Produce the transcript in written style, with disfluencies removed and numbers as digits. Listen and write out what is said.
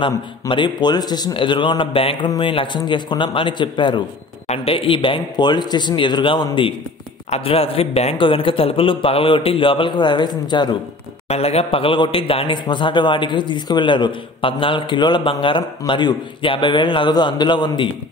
మరియు police station ఎదురుగా ఉన్న బ్యాంకును మేము లక్ష్యం చేసుకున్నాం అని చెప్పారు. అంటే ఈ bank police station ఎదురుగా ఉంది. అర్ధరాత్రి బ్యాంకు వెనుక తలుపులు పగలగొట్టి లోపలికి ప్రవేశించారు. మెల్లగా పగలగొట్టి దాన్ని శ్మశాన వాటికి తీసుకువెళ్లారు. 14 కిలోల బంగారం మరియు 50,000 నగదు అందులో ఉంది.